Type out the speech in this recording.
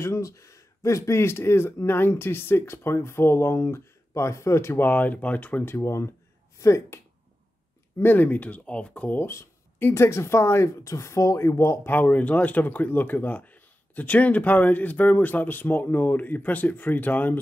This beast is 96.4 long by 30 wide by 21 thick. Millimeters, of course. It takes a 5 to 40 watt power range. Now let's have a quick look at that. To change the power range, it's very much like the Smok Node. You press it 3 times.